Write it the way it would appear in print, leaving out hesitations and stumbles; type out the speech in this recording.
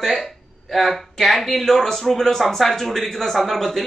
ക്യാൻറ്റീനിലോ rest റൂമിലോ സംസാരിച്ചു കൊണ്ടിരിക്കുന്ന സന്ദർഭത്തിൽ.